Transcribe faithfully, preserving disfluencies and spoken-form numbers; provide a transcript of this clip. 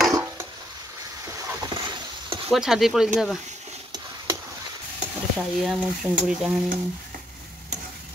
କୁଆ ଛାଡ଼ି ଦେଇ ପଳେଇଥିଲା ବା। ଗୋଟେ ଖାଇବା ମୁଁ ଚୁଙ୍ଗୁଡ଼ି ଡାହାଣୀ।